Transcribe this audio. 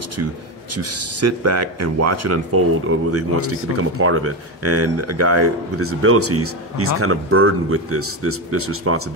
To sit back and watch it unfold, or whether he wants to become a part of it. And a guy with his abilities, he's kind of burdened with this responsibility.